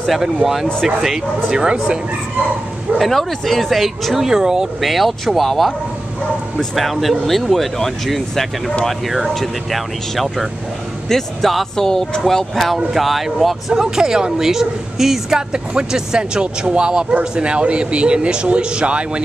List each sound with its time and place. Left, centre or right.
0.2 s speech: centre
3.0 s speech: centre
4.8 s speech: centre; by 19.2 s right